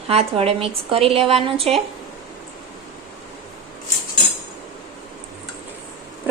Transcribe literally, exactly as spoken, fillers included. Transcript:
હાથ વડે મિક્સ કરી લેવાનું છે.